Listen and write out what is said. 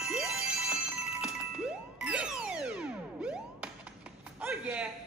Oh yeah.